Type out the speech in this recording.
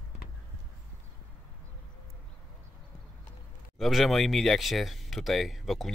Dobrze, moi mili, jak się tutaj wokół